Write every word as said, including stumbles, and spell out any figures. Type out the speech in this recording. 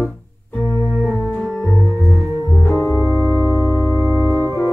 (no speech)